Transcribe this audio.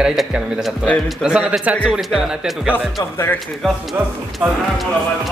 Tiedä itekään, mitä sieltä tulee. Ei mitään. Sä sanot, että sä et suunnittele näitä etukäteen. Kassu, kassu, mitä keksii? Kassu, kassu.